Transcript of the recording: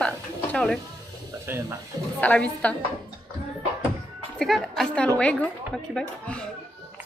Ciao là. Ça fait une marche. Hasta la vista. C'est quoi? Hasta luego, en cubain?